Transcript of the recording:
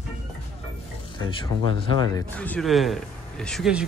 다시 저런 거 하나 사가야 되겠다. 휴게실에 휴게실.